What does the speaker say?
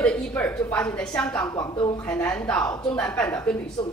的 eBird 就发现，在香港、广东、海南岛、中南半岛跟吕宋。